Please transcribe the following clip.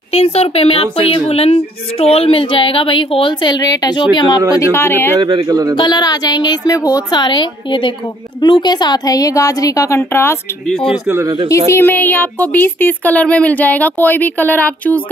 300 रुपए में आपको ये वुलन स्टोल मिल जाएगा भाई। होलसेल रेट है जो भी हम आपको दिखा रहे हैं। प्यारे प्यारे कलर है, कलर आ जाएंगे इसमें बहुत सारे। ये देखो ब्लू के साथ है ये गाजरी का कंट्रास्ट, 20-30 कलर है इसी में ये आपको 20-30 कलर में मिल जाएगा। कोई भी कलर आप चूज।